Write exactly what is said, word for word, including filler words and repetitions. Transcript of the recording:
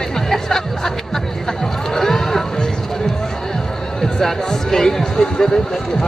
It's that skate exhibit that you have.